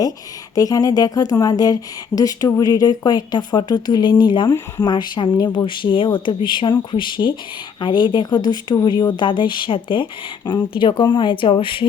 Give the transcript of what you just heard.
তো এখানে দেখো তোমাদের দুষ্টু বুড়ির ওই কয়েকটা ফটো তুলে নিলাম মার সামনে বসিয়ে, ও তো ভীষণ খুশি। আর এই দেখো দুষ্টু বুড়ি ও দাদার সাথে কীরকম হয়েছে অবশ্যই।